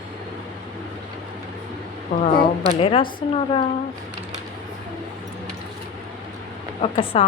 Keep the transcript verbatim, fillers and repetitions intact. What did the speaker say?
Wow, భలే రాస్తున్నారా. ఒక song.